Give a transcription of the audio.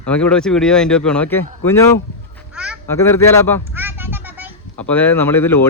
നമുക്കിവിടെ വെച്ച് വീഡിയോ അതിന്റെ ചെയ്യണം. ഓക്കെ കുഞ്ഞു, നമുക്ക് നിർത്തിയാലോ? അപ്പോൾ അതെ, നമ്മളിത് ലോഡ്.